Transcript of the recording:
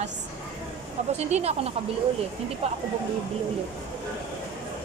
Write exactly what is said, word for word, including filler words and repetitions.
Tapos hindi na ako nakabili ulit. Hindi pa ako bumibili ulit.